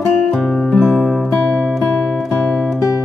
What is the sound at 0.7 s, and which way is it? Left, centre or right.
Music, left.